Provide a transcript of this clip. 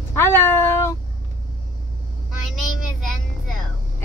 Hello. My name is Enzo.